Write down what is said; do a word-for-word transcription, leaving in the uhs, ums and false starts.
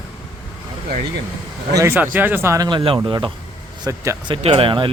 അവർക്ക് കഴിക്കണ്ടേ? ഗൈസ്, അത്യാവശ്യ സാധനങ്ങളെല്ലാം ഉണ്ട് കേട്ടോ. സെറ്റ് സെറ്റ് കടയാണ്.